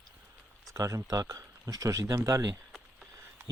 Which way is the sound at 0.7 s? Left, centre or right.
Right.